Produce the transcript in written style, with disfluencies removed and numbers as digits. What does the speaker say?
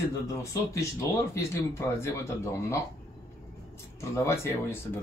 До 200 тысяч долларов, если мы продадим этот дом. Но продавать я его не собираюсь.